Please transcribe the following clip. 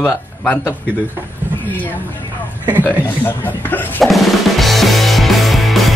Mbak, mantep gitu. Iya.